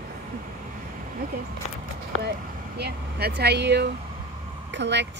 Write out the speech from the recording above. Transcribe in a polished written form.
Okay. But yeah, that's how you collect.